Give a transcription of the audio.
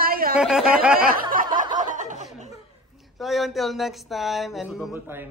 So ayun, till next time. And Double time.